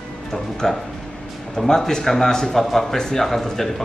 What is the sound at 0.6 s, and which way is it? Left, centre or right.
A man's voice, centre.